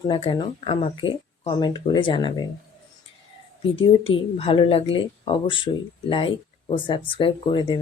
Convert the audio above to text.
না কেন আমাকে কমেন্ট করে জানাবেন। ভিডিওটি ভালো লাগলে অবশ্যই লাইক ও সাবস্ক্রাইব করে দেবেন।